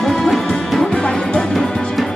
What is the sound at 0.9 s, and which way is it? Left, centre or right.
Music, left.